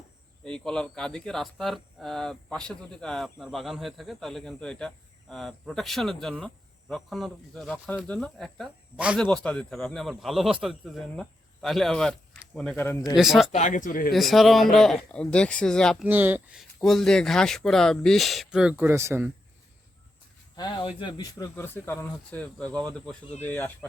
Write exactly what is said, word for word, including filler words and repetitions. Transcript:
এই কলার কাঁদিকে রাস্তার আহ, পাশে যদি আহ, আপনার বাগান হয়ে থাকে তাহলে কিন্তু এটা প্রোটেকশনের জন্য, রক্ষণের রক্ষণের জন্য একটা বাজে বস্তা দিতে হবে। আপনি আবার ভালো বস্তা দিতে চান না, তাহলে আবার মনে করেন যে এছা- বস্তা আগে চুরি হয়ে যাবে। এছাড়াও আমরা দেখছি যে আপনি কোল দিয়ে ঘাস পোড়া বিষ প্রয়োগ করেছেন। হ্যাঁ, ওই যে বিষ প্রয়োগ করেছি, কারণ হচ্ছে গবাদি পশু যদি এই আশপাশে।